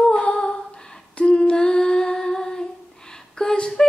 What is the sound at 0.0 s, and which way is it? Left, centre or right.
Humming, left.